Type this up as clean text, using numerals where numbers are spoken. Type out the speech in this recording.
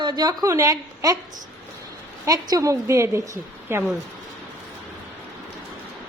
যখন এক এক এক চুমুক দিয়ে দেখি কেমন।